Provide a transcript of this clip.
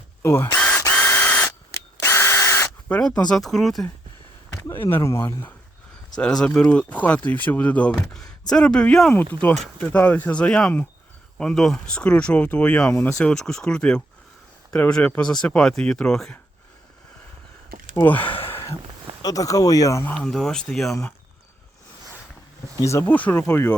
О. Вперед, назад крути. Ну і нормально. Зараз заберу в хату, і все буде добре. Це робив яму, тут о, питалися за яму. Он скручував ту яму, на силочку скрутив. Треба вже позасипати її трохи. О, отака о яма, он, бачите, яма. І забув шуруповерт.